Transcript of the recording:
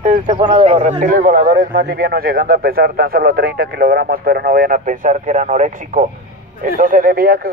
Este fue uno de los reptiles voladores más livianos, llegando a pesar tan solo 30 kilogramos, pero no vayan a pensar que era anoréxico. Esto se debía a que